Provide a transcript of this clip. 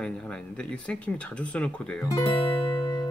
하나 있는데 이 샘킴이 자주 쓰는 코드예요.